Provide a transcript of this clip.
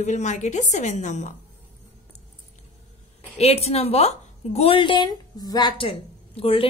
We will mark it as 7th number. 8th number, golden wattle. Golden